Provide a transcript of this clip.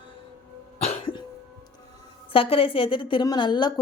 சர்க்கரையை சேர்த்துட்டு திரும்ப நல்லா.